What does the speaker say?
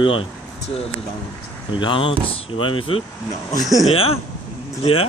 You going? To McDonald's. McDonald's? You buy me food? No. Yeah? Yeah?